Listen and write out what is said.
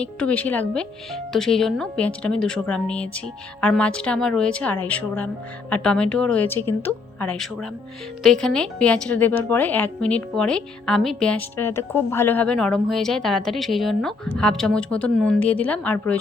একটু বেশি লাগবে, তো সেই জন্য পেঁয়াজটা আমি 200 গ্রাম নিয়েছি। আর মাছটা আমার রয়েছে 250 গ্রাম, আর টমেটোও রয়েছে কিন্তু 250 গ্রাম। তো এখানে পেঁয়াজটা দেওয়ার পরে 1 মিনিট পরে আমি পেঁয়াজটা যাতে খুব ভালোভাবে নরম হয়ে যায় তাড়াতাড়ি, সেই জন্য হাফ চামচ মতো নুন দিয়ে দিলাম। আর প্রয়োজন।